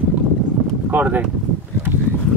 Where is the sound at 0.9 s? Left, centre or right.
Right.